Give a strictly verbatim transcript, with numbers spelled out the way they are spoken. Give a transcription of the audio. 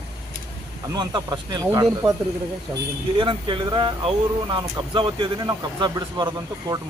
ಅನ್ನುವಂಥ ಪ್ರಶ್ನೆ ಇಲ್ಲಿ ಕಾಡ್ತದೆ. ಅವಂದೇನು ಪಾತ್ರ ಇದ್ರಾಗ ಶಾಹುಜನ್? ಏನಂತ ಕೇಳಿದ್ರೆ, ಅವರು ನಾನು ಕಬ್ಜಾ ಒತ್ತಿದ್ದೀನಿ, ನಾವು ಕಬ್ಜಾ ಬಿಡಿಸಬಾರ್ದು ಅಂತ ಕೋರ್ಟ್.